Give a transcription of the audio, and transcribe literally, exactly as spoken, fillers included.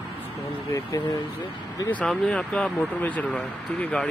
इसको हम देखते हैं इसे। देखिए सामने आपका मोटरवे चल रहा है, ठीक है, गाड़ी।